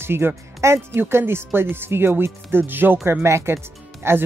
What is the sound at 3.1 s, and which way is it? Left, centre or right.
Speech, right.